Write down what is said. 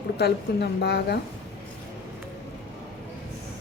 ఇప్పుడు కలుపుకుందాం బాగా.